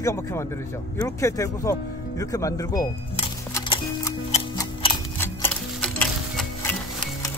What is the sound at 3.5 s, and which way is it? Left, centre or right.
Music, centre.